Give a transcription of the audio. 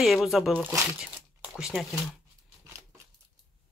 Я его забыла купить. Вкуснятину.